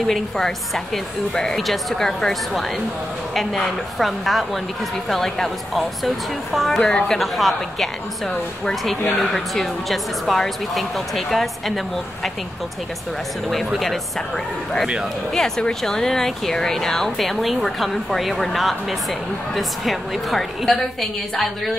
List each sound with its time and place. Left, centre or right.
0.0 s a woman's voice: centre
6.8 s a woman's voice: centre
7.2 s speech: centre
9.3 s speech: centre
15.3 s speech: centre